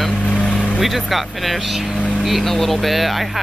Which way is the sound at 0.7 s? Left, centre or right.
Centre.